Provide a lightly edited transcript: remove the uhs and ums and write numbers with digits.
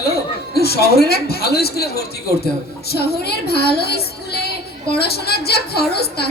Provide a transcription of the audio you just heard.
কিন্তু শহরের এক ভালো স্কুলে ভর্তি করতে হবে। শহরের ভালো স্কুলে পড়াশোনার যা খরচ, তা।